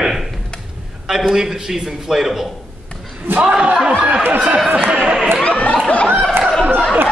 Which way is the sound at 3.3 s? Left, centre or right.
Right.